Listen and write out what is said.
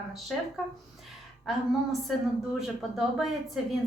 Нашивка. Моєму сину дуже подобається. Він